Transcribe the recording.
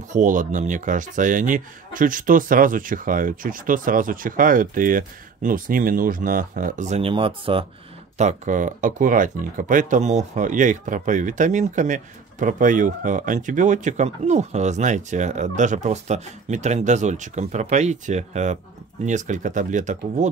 Холодно, мне кажется, и они чуть что сразу чихают, чуть что сразу чихают, и, ну, с ними нужно заниматься так аккуратненько. Поэтому я их пропою витаминками, пропою антибиотиком, ну, знаете, даже просто метронидазольчиком пропоите, несколько таблеток в воду.